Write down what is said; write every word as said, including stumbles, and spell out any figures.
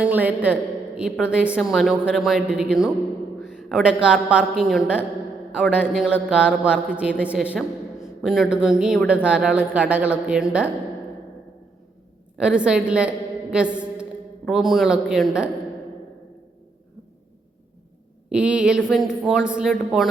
ങ്ങളേറ്റ് ഈ പ്രദേശം മനോഹരമായിട്ടിരിക്കുന്നു. അവിടെ കാർ പാർക്കിംഗ് ഉണ്ട്. അവിടെ ഞങ്ങൾ കാർ പാർക്ക് ചെയ്ത ശേഷം മുന്നോട്ട് നോക്കി. ഇവിടെ ധാരാളം കടകളൊക്കെയുണ്ട്. ഒരു സൈഡിൽ ഗസ്റ്റ് റൂമുകളൊക്കെയുണ്ട്. ഈ എലിഫൻറ്റ് ഫോൾസിലോട്ട് പോകണം.